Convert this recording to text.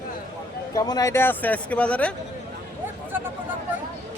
কেমন আইডিয়া আছে আজকে বাজারে?